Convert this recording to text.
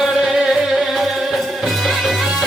(no speech)